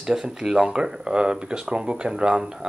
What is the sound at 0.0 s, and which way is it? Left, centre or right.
Speech, centre.